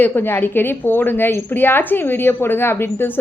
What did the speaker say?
கொஞ்சம் அடிக்கடி போடுங்க, இப்படியாச்சும் வீடியோ போடுங்க அப்படின்ட்டு.